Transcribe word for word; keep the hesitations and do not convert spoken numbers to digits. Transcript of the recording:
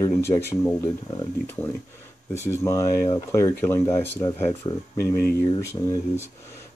Injection molded uh, D twenty. This is my uh, player killing dice that I've had for many, many years, and it is